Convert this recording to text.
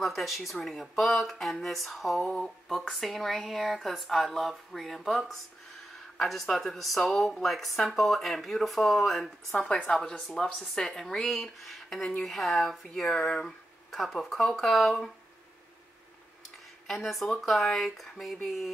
Love that she's reading a book and this whole book scene right here, because I love reading books. I just thought this was so like simple and beautiful and someplace I would just love to sit and read. And then you have your cup of cocoa. And this looked like maybe